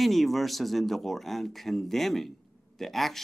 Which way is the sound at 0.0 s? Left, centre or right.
Centre.